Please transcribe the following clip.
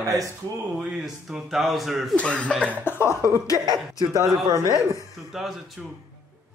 My school is 2000 for men. Okay. 2000 for men? 2002.